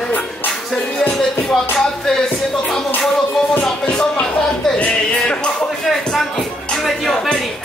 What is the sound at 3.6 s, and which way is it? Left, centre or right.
Speech, centre.